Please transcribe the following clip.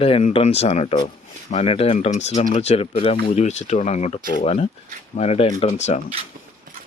Entrance ആണ് കേട്ടോ. മനയുടെ എൻട്രൻസിൽ നമ്മൾ ചെരുപ്പെല്ലാം ഊരി വെച്ചിട്ട് വേണം അങ്ങോട്ട് പോകാൻ. മനയുടെ എൻട്രൻസ് ആണ്.